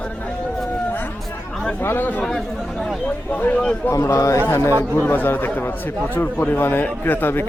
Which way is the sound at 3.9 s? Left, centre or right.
Left.